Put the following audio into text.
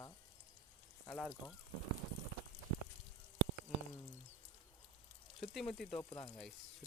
நல்லாயிருக்கும். சுற்றி முற்றி தோப்பு தான் கைஸ்.